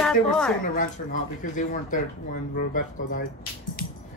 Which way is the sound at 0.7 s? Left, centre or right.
Centre.